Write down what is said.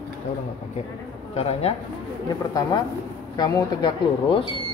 Kita udah nggak pakai. Caranya, ini pertama kamu tegak lurus.